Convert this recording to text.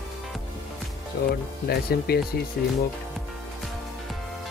So the SMPS is removed.